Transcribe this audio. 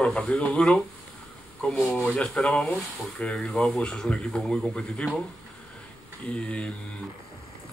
Partido duro, como ya esperábamos, porque Bilbao, pues, es un equipo muy competitivo y